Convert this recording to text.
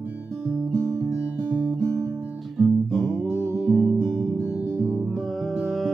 Oh, my.